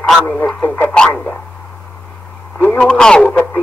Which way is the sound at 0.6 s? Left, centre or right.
Left.